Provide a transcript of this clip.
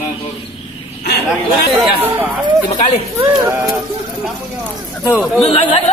Ya, lima kali. Satu. Lagi, lagi.